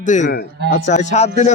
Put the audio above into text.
দিন। আচ্ছা, এই 7 দিনে।